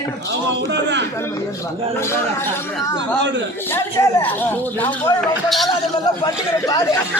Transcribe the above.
நான் போய் ரொம்ப நாள் அது மாதிரிலாம் பட்டுக்கிற பாடு.